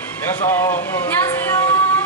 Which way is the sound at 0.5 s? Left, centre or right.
Centre.